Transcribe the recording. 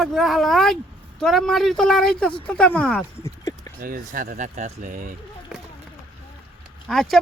হালাই তোরা মাটির তো লড়াইতেছিস তো মাছ। সাথে ডাক্তার আসলে। আচ্ছা।